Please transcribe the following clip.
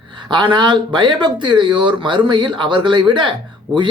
ஆனால் பயபக்தியுடையோர் மறுமையில் அவர்களை விட.